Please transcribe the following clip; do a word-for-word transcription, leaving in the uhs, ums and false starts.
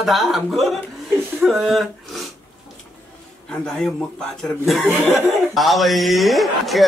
था हमको। अन्त यो मुख पाछेर। हाँ भाई।